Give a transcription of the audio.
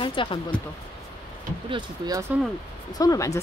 살짝 한번 더 뿌려주고요. 손을 만졌.